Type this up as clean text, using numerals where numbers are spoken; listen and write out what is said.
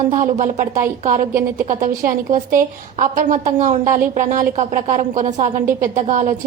బంధాలు బలపడతాయి. ఆరోగ్య నైతికత విషయానికి వస్తే అప్రమత్తంగా ఉండాలి. ప్రణాళిక ప్రకారం కొనసాగండి. పెద్దగా.